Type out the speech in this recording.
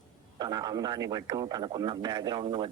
తన అందాన్ని బట్టి, తనకున్న బ్యాక్గ్రౌండ్ బట్టి.